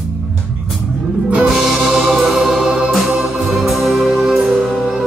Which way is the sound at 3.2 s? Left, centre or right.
Centre.